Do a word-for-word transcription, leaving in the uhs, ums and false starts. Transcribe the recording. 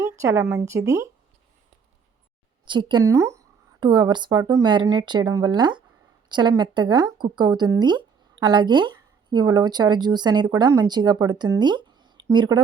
చాలా మంచిది. చికెన్ను two hours పాటు మ్యారినేట్ చేయడం వల్ల చాలా మెత్తగా కుక్ అవుతుంది. అలాగే ఈ ఉలవచారు జ్యూస్ అనేది కూడా మంచిగా పడుతుంది. మీరు కూడా.